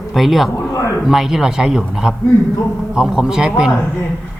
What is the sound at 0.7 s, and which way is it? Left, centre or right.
Speech, left.